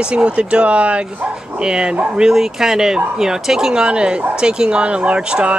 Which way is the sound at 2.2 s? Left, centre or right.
Centre.